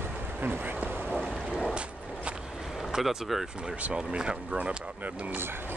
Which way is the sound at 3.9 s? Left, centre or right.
Right.